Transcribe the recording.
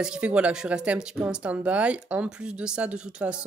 Ce qui fait que voilà, je suis restée un petit peu en stand-by. En plus de ça, de toute façon,